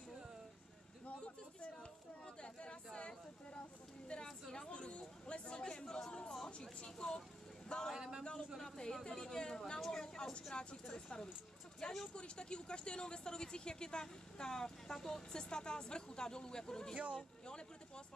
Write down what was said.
No, tu cestičku po té terase, která si nahoru, lesíkem dolů, skočí příkop, galop na té jetelině, nahoru a už kráčíte do Starovic. Jaňulko, když taky ukažte jenom ve Starovicích, jak je tato cesta ta z vrchu, ta dolů jako do dědiny. Jo, nepůjdete po asfaltu.